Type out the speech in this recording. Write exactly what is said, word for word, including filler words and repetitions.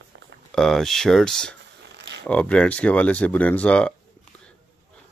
Shirts और brands के हवाले से बोनांज़ा।